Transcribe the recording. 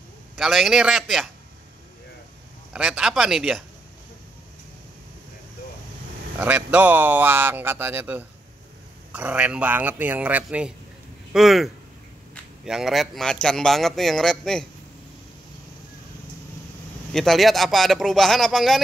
Kalau yang ini red ya? Red apa nih dia? Red doang katanya tuh. Keren banget nih yang red nih. Yang red macan banget nih yang red nih. Kita lihat apa ada perubahan apa enggak nih.